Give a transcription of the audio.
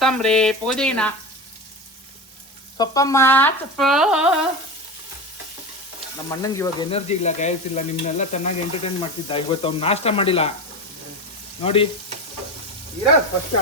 ಕೊತ್ತಂಬರಿ, ಪುದೀನ, ಸೊಪ್ಪಮ್ಮ ಸೊಪ್ಪು. ನಮ್ಮ ಅಣ್ಣಂಗೆ ಇವಾಗ ಎನರ್ಜಿ ಇಲ್ಲ ಗೈಸ್, ಇಲ್ಲ ನಿಮ್ಮನ್ನೆಲ್ಲ ಚೆನ್ನಾಗಿ ಎಂಟರ್ಟೈನ್ ಮಾಡ್ತಿದ್ದ. ಇವತ್ತು ಅವ್ನು ನಾಷ್ಟ ಮಾಡಿಲ್ಲ ನೋಡಿ. ಇರ ಫಸ್ಟ್.